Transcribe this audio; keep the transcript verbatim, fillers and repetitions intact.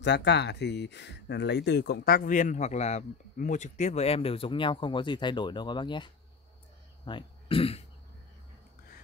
Giá cả thì lấy từ cộng tác viên hoặc là mua trực tiếp với em đều giống nhau, không có gì thay đổi đâu các bác nhé. Đấy.